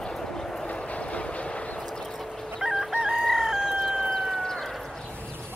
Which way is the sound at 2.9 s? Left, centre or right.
Centre.